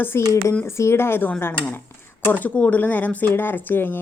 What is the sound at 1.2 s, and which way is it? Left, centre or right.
Speech, left.